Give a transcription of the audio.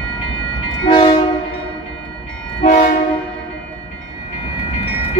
(no speech)